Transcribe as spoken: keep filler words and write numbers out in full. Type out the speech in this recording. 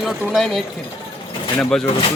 Two nine eight three. એના બાજુ.